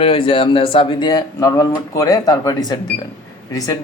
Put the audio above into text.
ওই যে আপনার চাবি দিয়ে নর্মাল মোড করে তারপর রিসেট দিবেন। রিসেট।